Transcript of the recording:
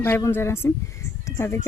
ভাই বোন যারা আছেন, তো তাদেরকে।